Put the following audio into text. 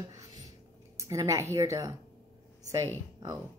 And I'm not here to say, oh,